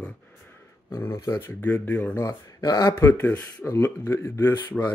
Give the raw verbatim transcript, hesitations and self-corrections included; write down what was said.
I don't know if that's a good deal or not. Now, I put this, uh, this right.